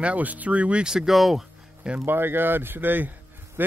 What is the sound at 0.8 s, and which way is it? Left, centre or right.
Speech, centre.